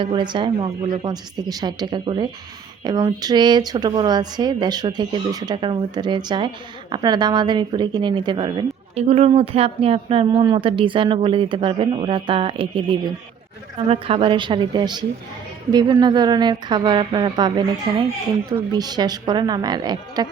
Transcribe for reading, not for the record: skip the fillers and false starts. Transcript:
করে চায়, মগগুলো 50 থেকে 60 টাকা করে এবং ট্রে ছোট বড় আছে 150 থেকে 200 টাকার ভিতরে চায়। আপনারা দামাদামি করে কিনে নিতে পারবেন। এগুলোর মধ্যে আপনি আপনার মন মতো ডিজাইনও বলে দিতে পারবেন, ওরা তা এঁকে দিবে। আমরা খাবারের সারিতে আসি। বিভিন্ন ধরনের খাবার আপনারা পাবেন এখানে, কিন্তু বিশ্বাস করেন আমার একটা।